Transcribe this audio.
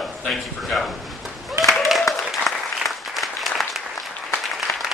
Thank you for coming.